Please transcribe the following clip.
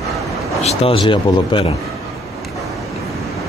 Στάζει από εδώ πέρα.